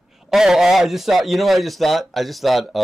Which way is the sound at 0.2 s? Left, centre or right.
Centre.